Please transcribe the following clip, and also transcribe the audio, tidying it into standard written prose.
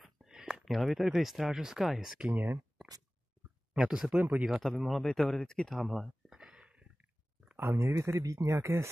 Měla by tady být Strážovská jeskyně. Na to se půjdeme podívat, aby mohla být teoreticky tamhle. A měly by tady být nějaké